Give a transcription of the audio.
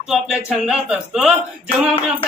तो आपल्या छंदात असतो. जेव्हा आम्ही आमचा